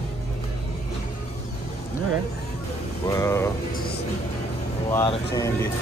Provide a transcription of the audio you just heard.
Okay. Whoa. A lot of candy.